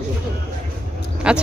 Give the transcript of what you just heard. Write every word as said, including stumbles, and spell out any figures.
আচ্ছা।